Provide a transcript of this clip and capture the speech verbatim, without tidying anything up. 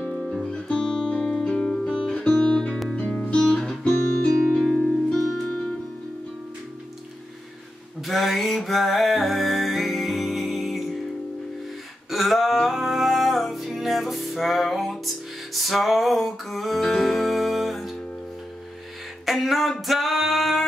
Baby, love never felt so good, and I'll die.